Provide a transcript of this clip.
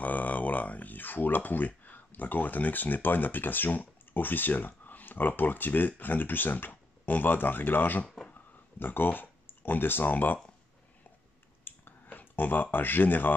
Voilà, il faut l'approuver, d'accord, étant donné que ce n'est pas une application officielle. Alors pour l'activer, rien de plus simple. On va dans Réglages, d'accord, on descend en bas, on va à Général.